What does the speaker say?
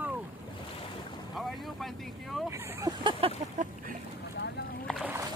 How are you? Fine, thank you.